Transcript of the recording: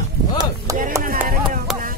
இறங்குறேன், நான் இறங்குறேன்.